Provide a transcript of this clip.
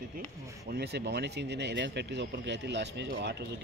थी, उनमें से भवानी सिंह जी ने 11 फैक्ट्रीज ओपन कराई थी लास्ट में, जो 8 और जो।